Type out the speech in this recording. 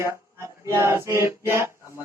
అభ్యాసేభ్య.